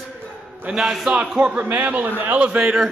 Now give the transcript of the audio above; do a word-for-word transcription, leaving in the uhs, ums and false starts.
And I saw a corporate mammal in the elevator.